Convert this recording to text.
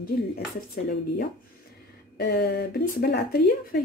للأسف تسالاو ليا. بالنسبة للعطريه.